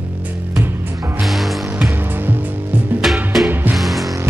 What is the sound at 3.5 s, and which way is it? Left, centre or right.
Music, right.